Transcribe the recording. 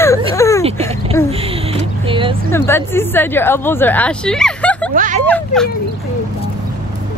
And Betsy said your elbows are ashy. What? I didn't say anything.